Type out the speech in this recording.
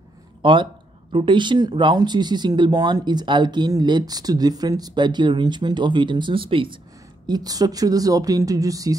Or rotation round CC single bond is alkane leads to different spatial arrangement of atoms in space. Each structure thus obtained to CC.